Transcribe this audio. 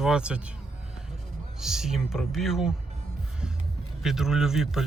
27 пробігу. Підрульові.